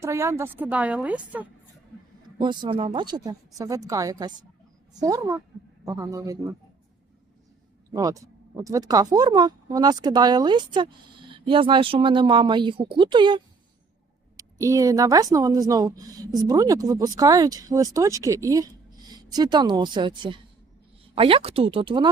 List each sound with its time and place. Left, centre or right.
0.0 s a woman's voice: centre
2.4 s a woman's voice: centre
7.9 s a woman's voice: centre